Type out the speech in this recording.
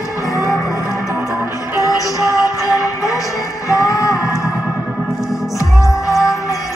那夏天的时代。